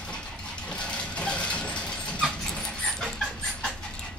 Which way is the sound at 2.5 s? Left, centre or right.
Centre.